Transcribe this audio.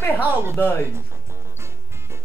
Holidays.